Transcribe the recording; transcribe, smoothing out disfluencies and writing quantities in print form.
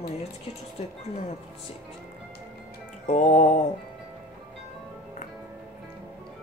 Y a-tu quelque chose de cool dans la boutique? Oh!